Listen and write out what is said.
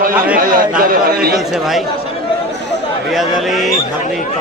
নাচ বানিয়ে ফেলছে ভাই রিয়াজ আলী, আপনি।